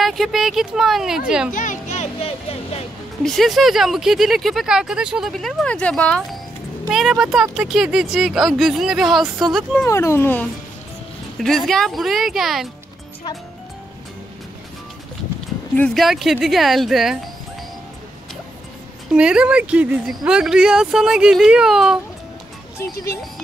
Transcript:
Köpeğe gitme anneciğim. Gel gel gel gel gel. Bir şey söyleyeceğim. Bu kediyle köpek arkadaş olabilir mi acaba? Merhaba tatlı kedicik. Ay, gözünde bir hastalık mı var onun? Rüzgar buraya gel. Rüzgar kedi geldi. Merhaba kedicik. Bak Rüya sana geliyor. Çünkü beni